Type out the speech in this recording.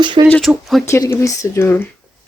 Ruj verince çok fakir gibi hissediyorum.